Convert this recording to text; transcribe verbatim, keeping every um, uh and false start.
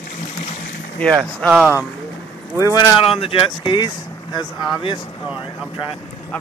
Yes. Um, we went out on the jet skis, as obvious. All right, I'm trying. I'm